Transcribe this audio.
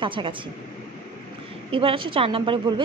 কাছাকাছি। এবার আসো 4 নম্বরে বলবে।